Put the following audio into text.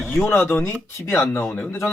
이혼하더니 TV 안 나오네. 근데 저는.